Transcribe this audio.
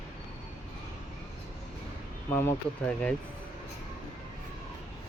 মামা কোথায় গাইস?